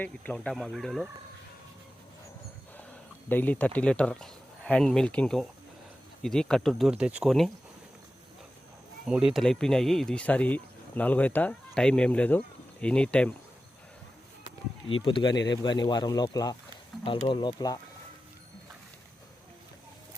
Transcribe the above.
ఇట్లా ఉంటాయి మా వీడియోలో. Daily 30 litre hand milking. ఇది కట్టు దూరం తెచ్చుకొని 3 ఈతలు అయిపోయినాయి. ఇది ఈసారి నాలుగో ఈత. టైం ఏం లేదు, ఎనీ టైం ఈ పొద్దు కానీ రేపు కానీ వారం లోపల 4 రోజుల లోపల.